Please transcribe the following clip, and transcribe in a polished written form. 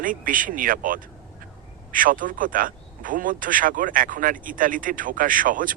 অনেক বেশি নিরাপদ। সতর্কতা, ভূমধ্যসাগর এখন আর ইতালিতে ঢোকার সহজ।